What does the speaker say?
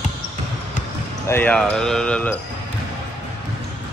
Hey, y'all, look, look, look.